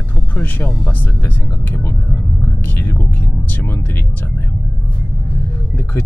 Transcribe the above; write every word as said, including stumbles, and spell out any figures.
토플 시험 봤을 때 생각해보면 그 길고 긴 지문들이 있잖아요. 근데 그